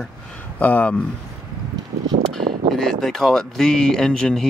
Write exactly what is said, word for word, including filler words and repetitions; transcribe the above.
Um, it is, they call it the engine heater.